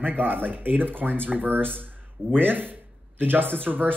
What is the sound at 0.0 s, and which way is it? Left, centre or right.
Speech, right.